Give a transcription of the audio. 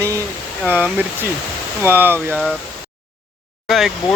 आणि मिरची. वाव यार. का एक बोर्ड.